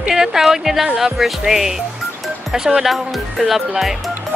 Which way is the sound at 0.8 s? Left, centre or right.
Centre.